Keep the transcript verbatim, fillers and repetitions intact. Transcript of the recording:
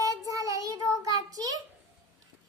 झालेली रोगाची.